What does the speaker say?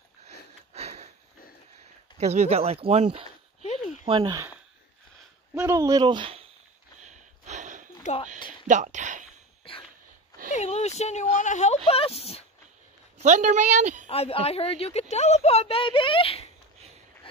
Because we've got like one little dot. Hey, Lucian, you want to help us? Slender Man? I heard you could teleport, baby.